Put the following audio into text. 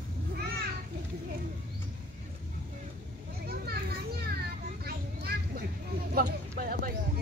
Bang, bye, bye.